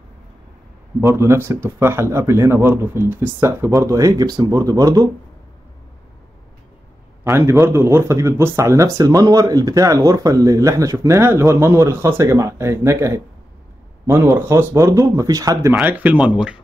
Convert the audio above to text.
برضو نفس التفاحة ال apple هنا برضو في السقف برضو اهي، gypsum board برضو. عندي برضو الغرفة دي بتبص على نفس المنور اللي بتاع الغرفة اللي إحنا شفناها، اللي هو المنور الخاص يا جماعة اهي هناك اهي، منور خاص برضو، مفيش حد معاك في المنور.